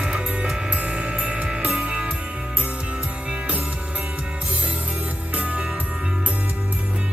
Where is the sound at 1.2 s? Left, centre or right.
Centre.